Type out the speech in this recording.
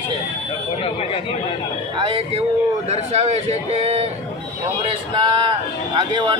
આ એક એવું દર્શાવે છે કે કોંગ્રેસના આગેવાનો.